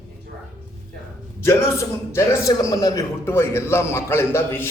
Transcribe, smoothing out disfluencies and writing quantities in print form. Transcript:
ಜೆರುಸಲೇಮಿನಲ್ಲಿ ಹುಟ್ಟುವ ಎಲ್ಲ ಮಕ್ಕಳಿಂದ.